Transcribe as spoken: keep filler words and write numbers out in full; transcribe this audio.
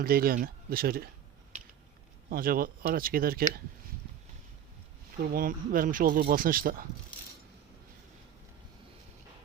Değil yani dışarı. Acaba araç giderken turbonun vermiş olduğu basınçla.